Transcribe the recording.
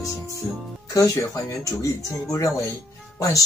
省思。科学还原主义进一步认为，万事。